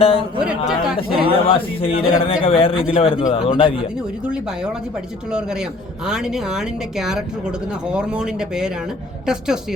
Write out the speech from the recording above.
ഒരൊറ്റ ശരീരഭാഷ, ശരീരഘടനയൊക്കെ വേറെ രീതിയിലാണ് വരുന്നത്, അതുകൊണ്ടായിരിക്കും. അതിന് ഒരു തുള്ളി ബയോളജി പഠിച്ചിട്ടുള്ളവർക്കറിയാം, ആണിന് ആണിന്റെ ക്യാരക്ടർ കൊടുക്കുന്ന ഹോർമോണിന്റെ പേരാണ് ടെസ്റ്റോസ്റ്റിറോൺ.